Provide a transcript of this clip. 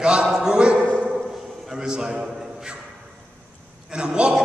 Got through it, I was like, whew. And I'm walking.